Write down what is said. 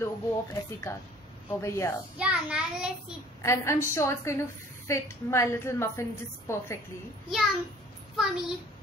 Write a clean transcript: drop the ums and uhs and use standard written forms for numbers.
Logo of Esika over here. Yeah, now let's see. And I'm sure it's going to fit my little muffin just perfectly. Yum, for me.